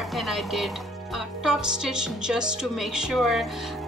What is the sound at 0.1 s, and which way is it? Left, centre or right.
Music, centre.